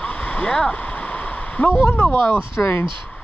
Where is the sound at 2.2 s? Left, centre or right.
Left.